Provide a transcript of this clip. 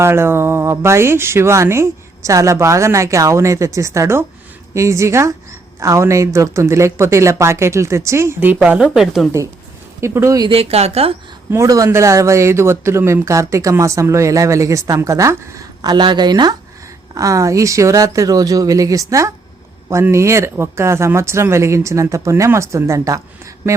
వాళ్ళ అబ్బాయి శివ అని చాలా బాగా నాకు ఆవు నెయ్యి తెచ్చిస్తాడు. ఈజీగా ఆవు నెయ్యి దొరుకుతుంది. లేకపోతే ఇలా ప్యాకెట్లు తెచ్చి దీపాలు పెడుతుంటే. ఇప్పుడు ఇదే కాక 365 ఒత్తులు మేము కార్తీక మాసంలో ఎలా వెలిగిస్తాం కదా, అలాగైనా ఈ శివరాత్రి రోజు వెలిగిస్తే 1 ఇయర్, ఒక్క సంవత్సరం వెలిగించినంత పుణ్యం వస్తుందంట. మేము.